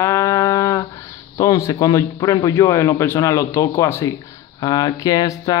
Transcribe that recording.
Entonces, cuando, por ejemplo, yo en lo personal lo toco así. Aquí está.